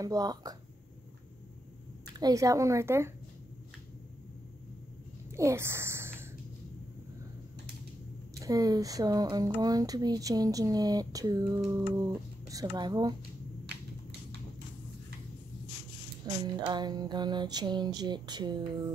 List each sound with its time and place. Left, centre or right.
0.0 s speech: centre
2.1 s speech: centre
5.3 s a sound: centre
8.4 s speech: centre
16.3 s music: centre
16.6 s speech: centre